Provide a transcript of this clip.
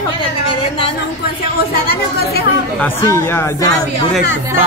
Que me den dando un consejo, o sea, dame un consejo. Así, ya, directo.